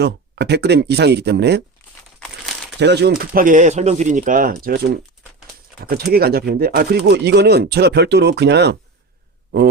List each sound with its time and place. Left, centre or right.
0.0 s speech: right
2.7 s speech: right
6.1 s speech: right